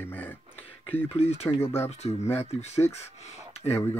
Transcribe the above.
Amen. Can you please turn your Bibles to Matthew 6, and we're